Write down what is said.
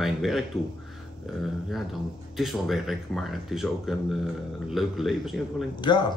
Mijn werk toe. Ja, dan, het is wel werk, maar het is ook een leuke levensinvulling. Ja.